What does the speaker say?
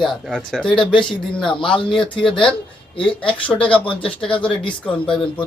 আচ্ছা। তো এটা বেশি দিন না, মাল নিয়ে থুয়ে দেন, এই 100 টাকা 50 টাকা করে ডিসকাউন্ট পাইবেন।